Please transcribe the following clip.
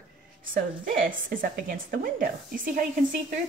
So this is up against the window. You see how you can see through?